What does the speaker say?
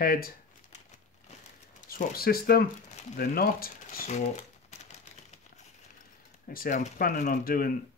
Head swap system, they're not. So I say I'm planning on doing